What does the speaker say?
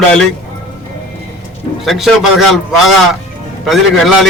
ఉండాలి, సంక్షేమ పథకాలు బాగా ప్రజలకు వెళ్ళాలి.